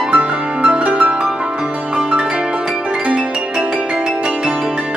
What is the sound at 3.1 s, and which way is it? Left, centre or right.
Music, right.